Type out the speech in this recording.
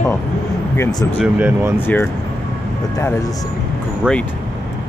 Oh, I'm getting some zoomed in ones here, but that is great.